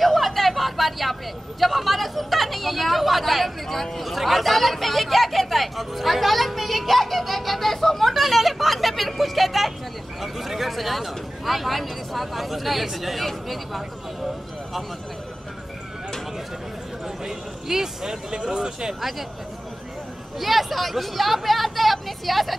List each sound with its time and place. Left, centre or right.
0.0 s a sound: centre
1.6 s speech: centre
3.6 s speech: centre
8.1 s a sound: centre
10.2 s speech: centre
17.2 s speech: centre
18.3 s speech: right
18.9 s speech: centre
20.3 s speech: centre